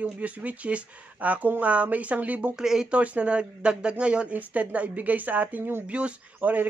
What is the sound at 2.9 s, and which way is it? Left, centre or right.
A man's voice, right.